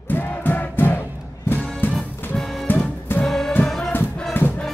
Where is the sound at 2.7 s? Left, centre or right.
Left.